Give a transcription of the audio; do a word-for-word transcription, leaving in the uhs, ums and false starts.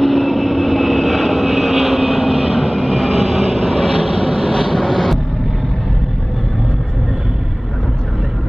(no speech)